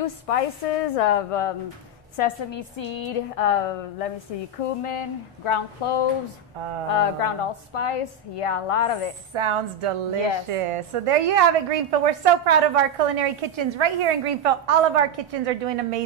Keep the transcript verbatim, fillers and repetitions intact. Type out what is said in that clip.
Spices of um, sesame seed, uh, let me see, cumin, ground cloves, uh, ground allspice. Yeah, a lot of it. Sounds delicious. Yes. So there you have it, Greenfield. We're so proud of our culinary kitchens right here in Greenfield. All of our kitchens are doing amazing.